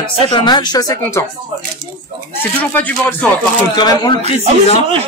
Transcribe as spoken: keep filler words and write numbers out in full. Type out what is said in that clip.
C'est pas mal, je suis assez content. C'est toujours pas du Boralsuroth par contre, quand même, on le précise. Hein.